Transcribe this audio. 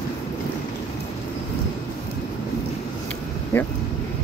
Here.